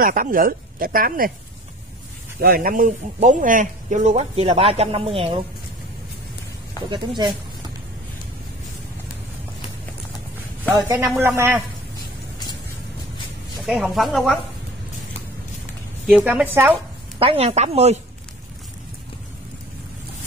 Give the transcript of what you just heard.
Là 8,5, cái 8 này. Rồi 54A cho luôn á, chị là 350.000 luôn. Cho cái túm xe. Rồi cây 55A. Cây hồng phấn lá quấn. Chiều cao 1m6, tán ngang 80.